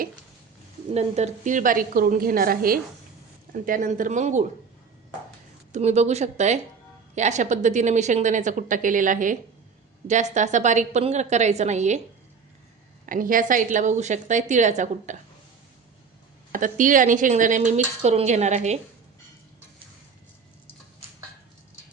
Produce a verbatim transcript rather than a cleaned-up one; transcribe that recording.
नंतर तीळ बारीक करून घेणार आहे आणि त्यानंतर मग गूळ. तुम्ही बघू शकताय, हे अशा पद्धतीने मी शेंगदाण्याचा कुट्टा केलेला आहे. जास्त असा बारीक पण करायचा नाही आहे. आणि ह्या साईडला बघू शकताय तिळाचा कुट्टा. आता तीळ आणि शेंगदाणे मी मिक्स करून घेणार आहे.